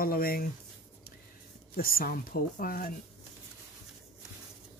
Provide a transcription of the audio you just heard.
Following the sample.